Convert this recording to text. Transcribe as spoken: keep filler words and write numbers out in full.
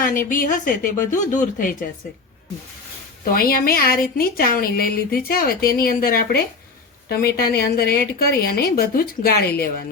અને બી હશે તે બધું દૂર થઈ જશે. તો અહીંયા મેં આ રીતની ચાવણી લઈ લીધી છે. હવે તેની અંદર આપણે ટમેટાને અંદર એડ કરી અને બધું જ ગાળી લેવાનું.